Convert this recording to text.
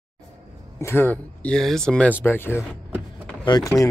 Yeah, it's a mess back here. I clean.